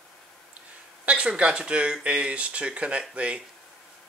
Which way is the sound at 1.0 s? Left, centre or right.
Right.